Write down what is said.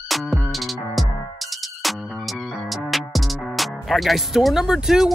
All right, guys, store number 2.